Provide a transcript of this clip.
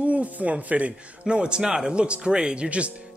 Form-fitting. No, it's not. It looks great. You're just